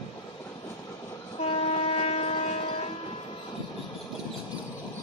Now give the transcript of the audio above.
(no speech)